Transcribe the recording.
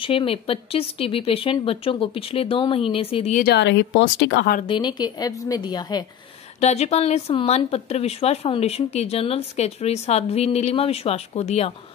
6 में 25 TB patient बच्चों को पिछले 2 महीने से दिए जा रहे पौष्टिक आहार देने के एवज में दिया है। राज्यपाल ने सम्मान पत्र विश्वास फाउंडेशन की जनरल सेक्रेटरी साध्वी नीलिमा विश्वास को दिया।